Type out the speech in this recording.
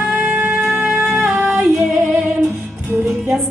Który gwiazd.